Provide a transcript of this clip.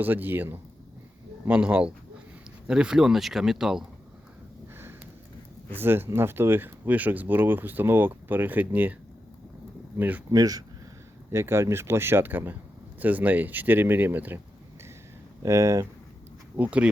Задіяно. Мангал. Рифльоночка, метал. З нафтових вишок, з бурових установок перехідні між площадками. Це з неї 4 мм. Укріп.